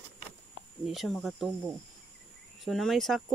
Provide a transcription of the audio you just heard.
Hindi siya makatubo. So na may sako.